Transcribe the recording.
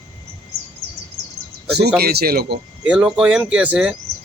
શું કહે છે એ લોકો? એ લોકો એમ કહે છે.